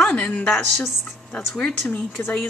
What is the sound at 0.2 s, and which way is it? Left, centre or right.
Speech, left.